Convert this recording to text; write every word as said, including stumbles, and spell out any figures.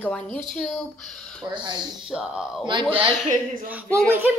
Go on YouTube. Poor Heidi. So my dad put his own video. Well, we can.